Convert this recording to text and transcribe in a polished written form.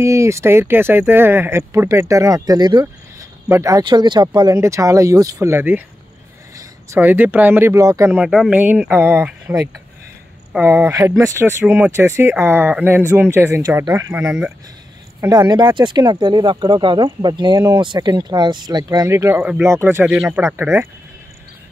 ఈ స్టైర్ కేస్ అయితే ఎప్పుడు పెట్టారో నాకు తెలీదు, బట్ యాక్చువల్గా చెప్పాలంటే చాలా యూస్ఫుల్ అది. సో ఇది ప్రైమరీ బ్లాక్ అనమాట. Main like head mistress room వచ్చేసి నేను జూమ్ చేసిన చోట. అంటే అన్ని బ్యాచెస్కి నాకు తెలియదు అక్కడో కాదో, బట్ నేను second class like primary బ్లాక్లో చదివినప్పుడు అక్కడే.